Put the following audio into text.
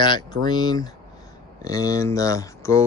Green and the Go